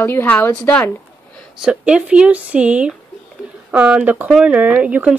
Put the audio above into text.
Tell you how it's done. So if you see on the corner, you can